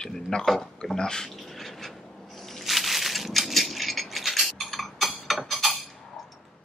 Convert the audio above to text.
To the knuckle, good enough.